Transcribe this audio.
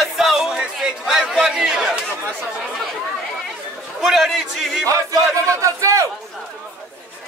Passa um, respeito, vai família. Por Oriente rima, barulho. Votação!